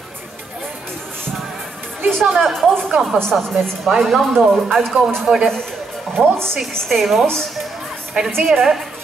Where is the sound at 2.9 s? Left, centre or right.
Centre.